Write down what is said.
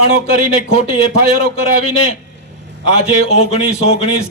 કરીને, ખોટી એફઆઈઆરો કરાવીને આજે 19 19.